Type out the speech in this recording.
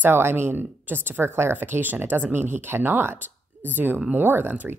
So, I mean, just for clarification, it doesn't mean he cannot Zoom more than 3